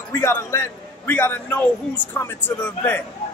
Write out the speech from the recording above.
We gotta know who's coming to the event.